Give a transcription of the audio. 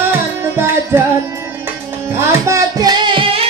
বাজান আমাকে।